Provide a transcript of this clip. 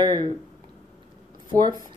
Fourth.